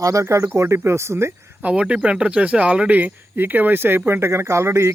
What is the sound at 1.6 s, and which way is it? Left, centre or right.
Speech, centre.